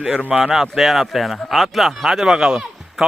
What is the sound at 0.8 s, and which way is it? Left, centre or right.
Speech, centre.